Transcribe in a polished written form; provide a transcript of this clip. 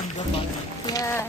Yeah.